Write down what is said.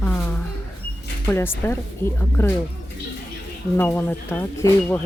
Поліестер і акрил. Ну, вони так і виглядають.